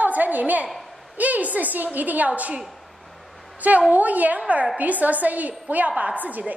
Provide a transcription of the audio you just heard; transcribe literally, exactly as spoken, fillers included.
过程里面，意识心一定要去，所以无眼耳鼻舌身意，不要把自己的。